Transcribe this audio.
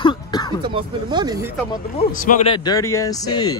He talking about spending money. He talking about the move. Smoking that dirty ass cig.